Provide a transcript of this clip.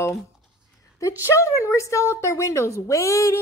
The children were still at their windows waiting.